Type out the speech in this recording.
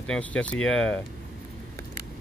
हैं उस जैसी है।